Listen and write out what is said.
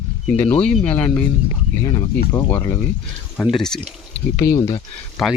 இந்த நோய் மேலாண்மைன்னு பார்க்கையில நமக்கு இப்போ ஓரளவு வந்துருச்சு. இப்போயும் இந்த பாதி.